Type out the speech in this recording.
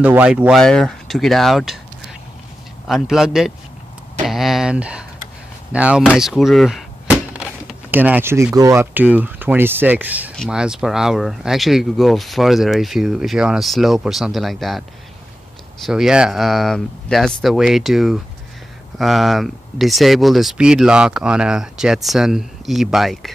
The white wire, took it out, unplugged it, and now my scooter can actually go up to 26 miles per hour. Actually, you could go further if you're on a slope or something like that. So yeah, that's the way to disable the speed lock on a Jetson e-bike.